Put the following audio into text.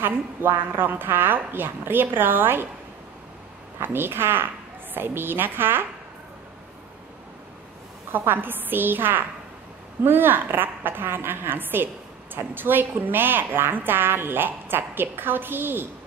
ฉันวางรองเท้าอย่างเรียบร้อย ภาพนี้ค่ะ ใส่ B นะคะ ข้อความที่ C ค่ะ เมื่อรับประทานอาหารเสร็จ ฉันช่วยคุณแม่ล้างจานและจัดเก็บเข้าที่